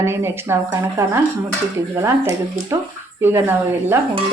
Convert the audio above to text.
Next ನಾವು ಕಣಕನ ಮುಚ್ಚಿಟ್ಟಿದ್ವಲ್ಲ, ತೆಗೆದ್ಬಿಟ್ಟು ಈಗ ನಾವು ಎಲ್ಲ ಉಂಡೆ.